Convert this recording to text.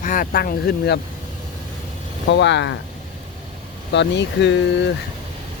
ผ้าตั้งขึ้นครับ เพราะว่า ตอนนี้คือ